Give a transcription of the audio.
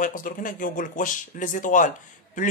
يقصدوا لك هنا، يقول لك واش les étoiles.